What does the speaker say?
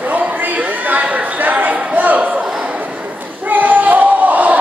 Don't reach, Skyler. Step in close.